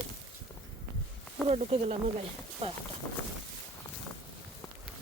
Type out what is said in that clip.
পুরো ঢুকে গেল আমার গায়ে পাটা।